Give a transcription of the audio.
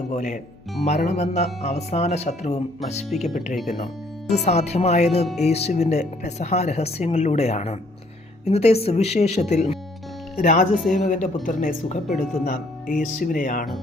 പോലെ മരണമെന്ന അവസാന ശത്രുവും നശിപ്പിക്കപ്പെട്ടിരിക്കുന്നു. ഇത് സാധ്യമായത് യേശുവിന്റെ പെസഹ രഹസ്യങ്ങളിലൂടെയാണ്. ഇന്നത്തെ സുവിശേഷത്തിൽ രാജസേവകന്റെ പുത്രനെ സുഖപ്പെടുത്തുന്ന യേശുവിനെയാണ്.